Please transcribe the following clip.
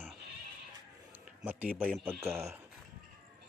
Matibay ang pagka.